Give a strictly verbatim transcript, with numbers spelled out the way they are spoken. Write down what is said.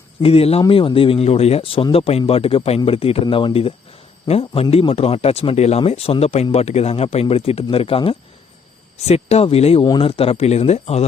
இது எல்லாமே வந்து இவங்களுடைய சொந்த பயன்பாட்டுக்கு பயன்படுத்திகிட்டு இருந்த வண்டி தான். வண்டி மற்றும் அட்டாச்மெண்ட் எல்லாமே சொந்த பயன்பாட்டுக்கு தாங்க பயன்படுத்திகிட்டு இருந்திருக்காங்க. செட்டா விலை ஓனர் தரப்பிலிருந்து. அதாவது.